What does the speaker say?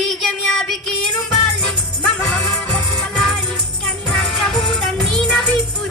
Figghia mia, picchì nun balli? Mamma, mamma, non posso ballari, ca mi manca a mutannina pi